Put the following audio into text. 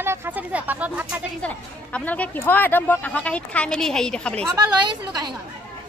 খাইছে দিছে, পাতত ভাত খাইছে দেখিছে নাই আপোনালোকে? কিহৰ একদম বৰ কাঁহৰ কাঁহীত খাই মেলি হেৰি দেখাবলৈ আহিছে। লৈ আহিছিলো কাঁহীখন।